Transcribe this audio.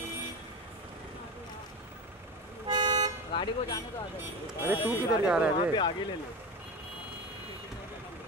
गाड़ी को जाने दो आगे। अरे तू किधर जा रहा है बे? आगे ले ले।